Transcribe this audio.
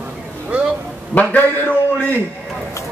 Bagaire ruli.